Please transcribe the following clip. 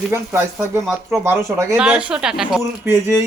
দিবেন, প্রাইস থাকবে মাত্র 1200 টাকা। 1200 টাকা। পেজে।